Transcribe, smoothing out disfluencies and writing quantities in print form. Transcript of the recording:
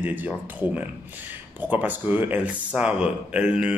De dire trop même. Pourquoi? Parce qu'elles savent, elles ne